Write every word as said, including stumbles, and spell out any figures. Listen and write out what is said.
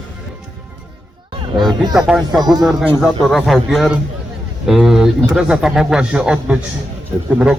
E, Witam Państwa, główny organizator Rafał Bier. E, Impreza ta mogła się odbyć w tym roku.